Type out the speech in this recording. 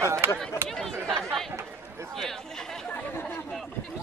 Yeah.